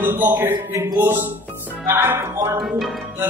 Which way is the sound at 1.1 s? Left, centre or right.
Right.